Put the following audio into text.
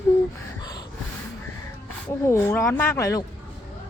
โอ้โห ร้อนมากเลยลูก